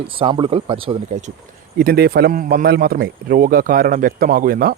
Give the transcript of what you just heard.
സാമ്പിളുകൾ പരിശോധനയ്ക്ക് അയച്ചു. ഇതിന്റെ ഫലം വന്നാൽ മാത്രമേ രോഗകാരണം വ്യക്തമാകൂ എന്ന്.